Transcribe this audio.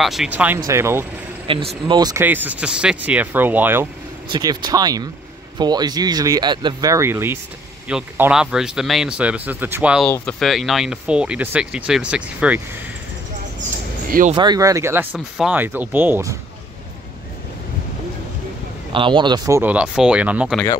Actually timetabled in most cases to sit here for a while to give time for what is usually, at the very least, on average, the main services, the 12, the 39, the 40, the 62, the 63. You'll very rarely get less than 5 that'll board. And I wanted a photo of that 40 and I'm not going to get